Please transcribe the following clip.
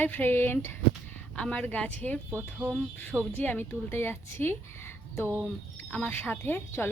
Hi friend, আমার গাছের প্রথম সবজি আমি তুলতে যাচ্ছি, তো আমার সাথে চলো।